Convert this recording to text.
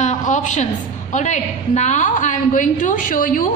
options. Alright, now I am going to show you.